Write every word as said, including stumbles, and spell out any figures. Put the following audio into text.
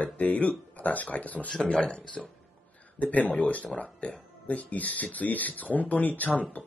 れている新しく入ったその人しか見られないんですよ。で、ペンも用意してもらって、で、一室一室、本当にちゃんと。